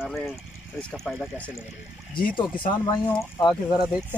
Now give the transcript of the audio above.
कर रहे हैं और इसका फ़ायदा कैसे ले रहे हैं। जी तो किसान भाइयों, आके ज़रा देखते।